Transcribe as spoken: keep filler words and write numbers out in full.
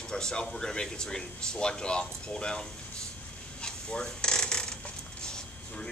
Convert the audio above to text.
Ourselves, we're gonna make it so we can select it off a pull down for it. So we're gonna